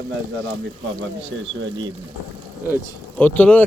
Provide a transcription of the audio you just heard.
Mezar Hamit Baba bir şey söyleyeyim mi? Evet. Oturarak.